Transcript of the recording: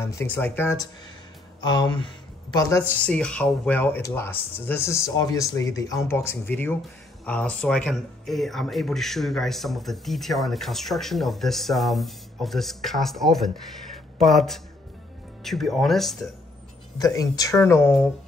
And things like that. But let's see how well it lasts. This is obviously the unboxing video, so I'm able to show you guys some of the detail and the construction of this cast oven. But to be honest, the internal